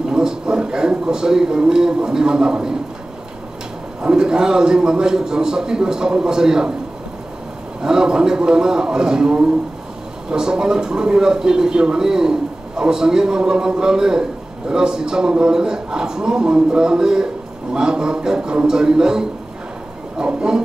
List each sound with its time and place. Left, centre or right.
0.1 s a man's voice: centre
4.0 s speech: centre
7.8 s a man's voice: centre